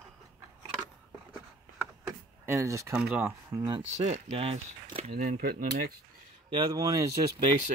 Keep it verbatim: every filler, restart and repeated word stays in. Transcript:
And it just comes off. And that's it, guys. And then putting the next, the other one is just basic.